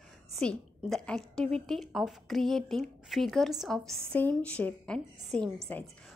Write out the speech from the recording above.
See, the activity of creating figures of same shape and same size.